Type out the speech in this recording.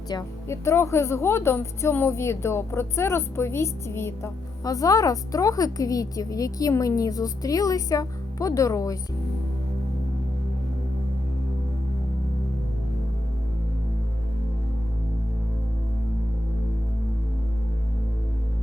І трохи згодом в цьому відео про це розповість Віта. А зараз трохи квітів, які мені зустрілися по дорозі.